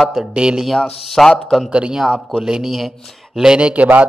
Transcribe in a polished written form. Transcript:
डेलियाँ, 7 कंकरियाँ आपको लेनी है। लेने के बाद।